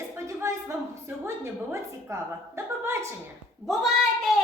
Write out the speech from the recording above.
Я сподіваюсь, вам сьогодні було цікаво. До побачення! Бувайте!